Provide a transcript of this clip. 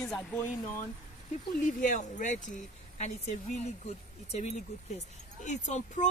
Are going on. People live here already, and it's a really good place. It's on Pro.